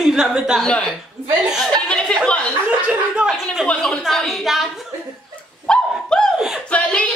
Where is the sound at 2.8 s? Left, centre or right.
Centre.